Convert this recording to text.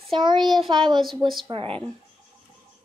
Sorry if I was whispering.